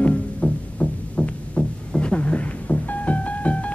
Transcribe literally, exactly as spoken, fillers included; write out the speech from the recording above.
Sir.